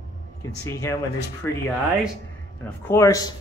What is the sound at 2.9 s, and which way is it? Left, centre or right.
Speech, centre.